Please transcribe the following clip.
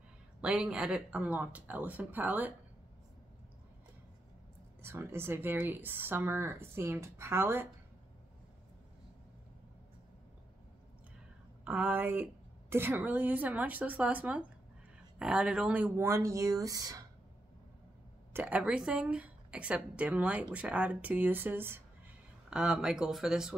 Lighting Edit Unlocked Elephant Palette. This one is a very summer themed palette. I didn't really use it much this last month. I added only one use to everything except dim light, which I added 2 uses. My goal for this